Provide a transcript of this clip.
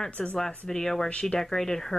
Lawrence's last video where she decorated her